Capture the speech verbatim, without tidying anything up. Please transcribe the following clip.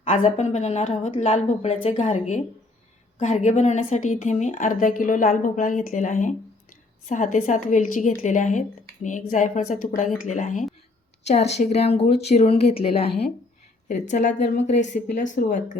आज आपण बनवणार आहोत लाल भोपळ्याचे घारगे. घारगे बनवण्यासाठी इथे मी अर्धा किलो लाल भोपळा घेतलेला आहे, सहा ते सात वेलची घेतलेल्या आहेत आणि एक जायफळाचा तुकडा घेतलेला आहे, चारशे ग्रॅम गूळ चिरून घेतलेला आहे. चला तर मग रेसिपीला सुरुवात करू.